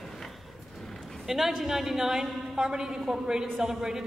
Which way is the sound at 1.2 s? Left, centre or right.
Centre.